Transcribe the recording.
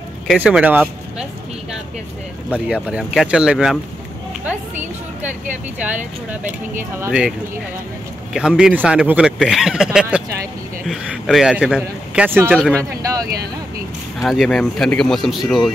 कैसे हो मैडम आप? बस ठीक, आप कैसे हैं? बढ़िया बढ़िया। क्या चल रहा है मैम? बस सीन शूट करके अभी जा रहे हैं, थोड़ा बैठेंगे हवा में, खुली हवा में। कि हम भी इंसान हैं, भूख लगते हैं। हाँ, चाय पी रहे हैं। अरे अच्छा मैम, क्या सीन चल रहा है मैम? ठंडा हो गया है ना अभी। हाँ जी मैम, ठंड के मौसम शुरू हो।